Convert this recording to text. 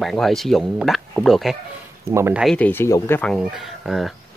Bạn có thể sử dụng đất cũng được ha. Nhưng mà mình thấy thì sử dụng cái phần